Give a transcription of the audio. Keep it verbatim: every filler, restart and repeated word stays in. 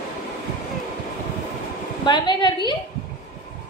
Bye bye कर दिए।